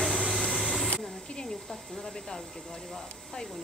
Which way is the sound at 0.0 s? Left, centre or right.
Centre.